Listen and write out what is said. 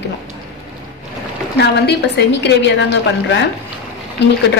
நான் வந்து இப்போ செமி கிரேவியாக தாங்க பண்ணுறேன். உங்களுக்கு.